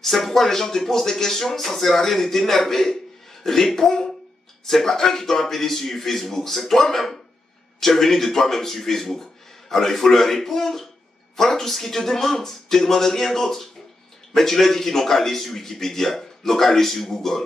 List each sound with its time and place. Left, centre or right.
0.0 s speech: centre